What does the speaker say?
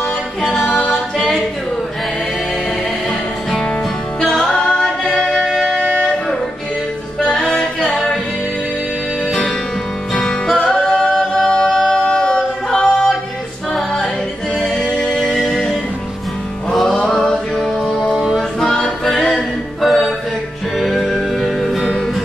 Cannot take your hand. God never gives us back our youth. The Lord and all your mighty things was yours, my friend, in perfect truth.